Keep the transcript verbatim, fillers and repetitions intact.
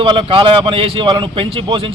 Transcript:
వాళ్ళ కాలయాపన చేసి వాళ్ళను పెంచి పోషించి.